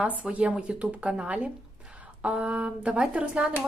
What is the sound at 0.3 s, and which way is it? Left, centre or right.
Speech, centre.